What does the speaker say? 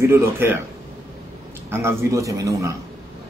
Vidéo dɔ kɛ yan an ka vidéo tɛmɛnenw na.